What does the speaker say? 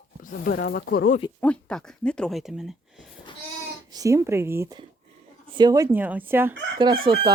Забирала корові. Ой, так, не трогайте мене. Всім привіт. Сьогодні оця красота.